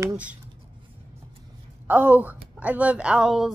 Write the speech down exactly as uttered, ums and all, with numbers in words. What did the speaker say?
Oh, I love owls.